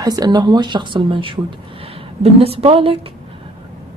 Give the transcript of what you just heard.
أحس أنه هو الشخص المنشود بالنسبة لك.